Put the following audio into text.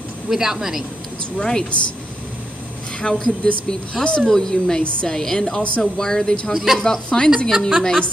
Without money. That's right. How could this be possible, you may say? And also, why are they talking about fines again, you may